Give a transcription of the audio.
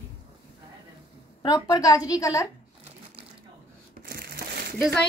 Proper गाजरी colour design.